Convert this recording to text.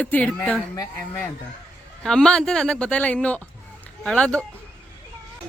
ತಿಡ್ತ. ಎಮ್ಮೆ ಅಂತ. ಅಮ್ಮ ಅಂತ ನನಗೆ ಗೊತ್ತಿಲ್ಲ ಇನ್ನೂ ಅಳದು.